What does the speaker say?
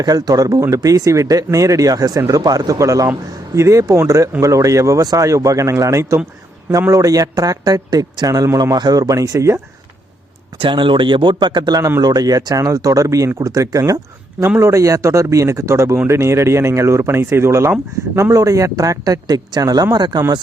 தொடர்பு கொண்டு பேசிவிட்டு நேரடியாக சென்று பார்த்து கொள்ளலாம். இதே போன்று உங்களுடைய விவசாய உபகரணங்கள் அனைத்தும் நம்மளுடைய tractor tech channel மூலமாக விற்பனை செய்ய சேனலுடைய போர்ட் பக்கத்தில் நம்மளுடைய சேனல் தொடர்பு எண் கொடுத்துருக்கங்க. நம்மளுடைய தொடர்பு எண்ணுக்கு தொடர்பு கொண்டு நேரடியாக நீங்கள் விற்பனை செய்து கொள்ளலாம். நம்மளுடைய டிராக்டர் டெக் சேனலை மறக்காமல்.